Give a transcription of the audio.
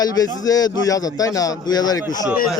বেশি যে 2000, তাই না? 2000 2100।